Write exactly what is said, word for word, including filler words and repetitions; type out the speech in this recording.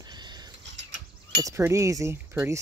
It's pretty easy, pretty